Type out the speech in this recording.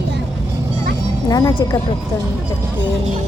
Nana cekka petton cekkeni.